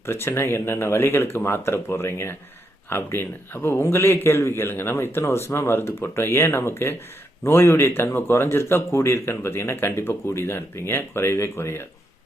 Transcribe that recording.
பிரச்சனை, என்னென்ன வலிகளுக்கு மாத்திரை போடுறீங்க அப்படின்னு. அப்போ உங்களே கேள்வி கேளுங்க, நம்ம இத்தனை வருஷமாக மருந்து போட்டோம், ஏன் நமக்கு நோயுடைய தன்மை குறைஞ்சிருக்கா கூடியிருக்கான்னு பார்த்தீங்கன்னா கண்டிப்பாக கூடி தான் இருப்பீங்க, குறையவே குறையாது.